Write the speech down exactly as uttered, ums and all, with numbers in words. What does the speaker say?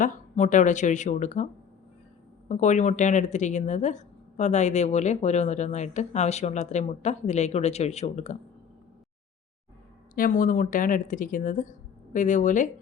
മുട്ട ഉടച്ചൊഴിച്ച് കൊടുക്കാം. അപ്പം കോഴിമുട്ടയാണ് എടുത്തിരിക്കുന്നത്. അപ്പോൾ അതാ ഇതേപോലെ ഓരോന്നോരോന്നായിട്ട് ആവശ്യമുള്ള അത്രയും മുട്ട ഇതിലേക്ക് ഉടച്ചൊഴിച്ച് കൊടുക്കാം. ഞാൻ മൂന്ന് മുട്ടയാണ് എടുത്തിരിക്കുന്നത്. അപ്പോൾ ഇതേപോലെ.